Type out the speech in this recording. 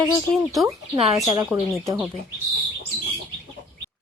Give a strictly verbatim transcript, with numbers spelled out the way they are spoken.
কিন্তু নাড়াচাড়া করে নিতে হবে।